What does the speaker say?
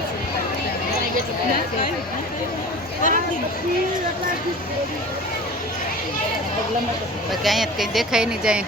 બાકી અહીંયા કઈ દેખાય નહીં જાય.